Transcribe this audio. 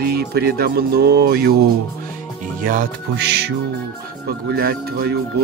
Предо мною, и я отпущу погулять твою.